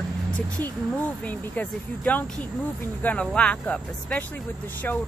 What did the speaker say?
To keep moving, because if you don't keep moving, you're going to lock up, especially with the shoulder.